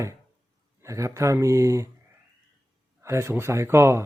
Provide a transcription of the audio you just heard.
นะครับ ถ้ามี อะไรสงสัยก็